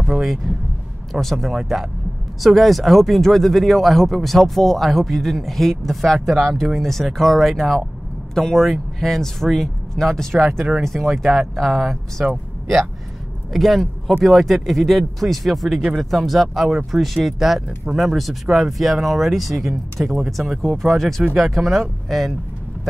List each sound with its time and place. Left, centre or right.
0.0 s speech: centre
13.5 s speech: centre